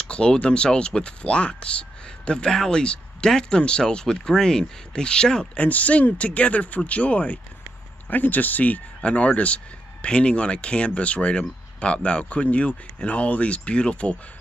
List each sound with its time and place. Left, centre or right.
0.1 s speech: centre
5.7 s speech: left